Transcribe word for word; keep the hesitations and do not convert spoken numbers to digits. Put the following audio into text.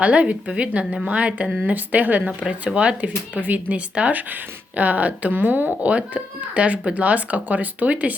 Але, відповідно, не маєте, не встигли напрацювати відповідний стаж. Тому от теж, будь ласка, користуйтесь.